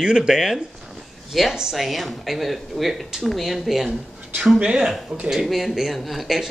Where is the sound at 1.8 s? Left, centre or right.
Centre.